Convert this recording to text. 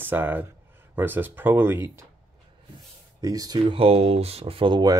Side where it says ProElite. These two holes are for the